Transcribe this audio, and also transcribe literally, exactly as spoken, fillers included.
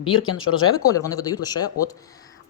Біркін, що рожевий колір вони видають лише от.